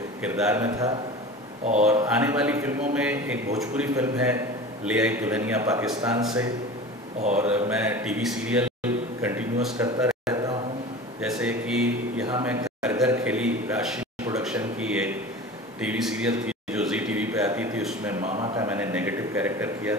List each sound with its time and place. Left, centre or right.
0.2 s a man's voice: centre
7.2 s speech: right
7.4 s a man's voice: centre
12.3 s a sound: centre
18.4 s a man's voice: centre